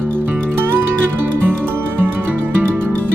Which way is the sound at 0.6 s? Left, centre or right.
Right.